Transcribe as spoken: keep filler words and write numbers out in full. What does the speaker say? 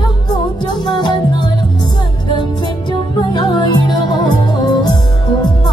കൂറ്റുമ്മ വന്നാലും സ്വന്തം പെറ്റുമ്മയായിടുമോ? ഉമ്മ.